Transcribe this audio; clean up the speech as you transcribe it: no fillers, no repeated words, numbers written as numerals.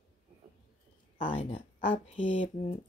Eine abheben,